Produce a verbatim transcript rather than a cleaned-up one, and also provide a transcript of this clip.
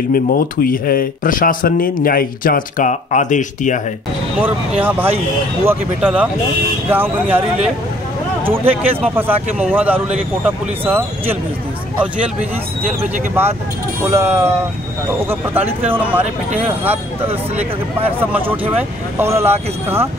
में मौत हुई है। प्रशासन ने न्यायिक जांच का आदेश दिया है। मोर यहाँ भाई बुआ के बेटा ला गांव गनियारी ले झूठे केस में फंसा के महुआ दारू लेके कोटा पुलिस जेल भेज दी और जेल भेजी। जेल भेजे के बाद ओला ओकर प्रताड़ित करे, ओला मारे पीटे है, हाथ से लेकर के पैर सब मचोटे हुए और ओला ला के कहाँ।